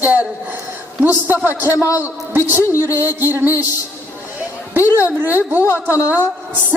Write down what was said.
Mustafa Kemal bütün yüreğe girmiş. Bir ömrü bu vatana.